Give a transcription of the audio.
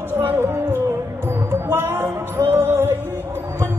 ช่าง วางเฉยมัน